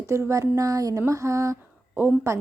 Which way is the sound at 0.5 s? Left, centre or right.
Right.